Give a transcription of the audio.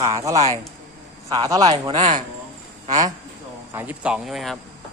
ขาเท่าไหร่ ขาเท่าไหร่หัวหน้า ฮะ ขา22ใช่ไหมครับ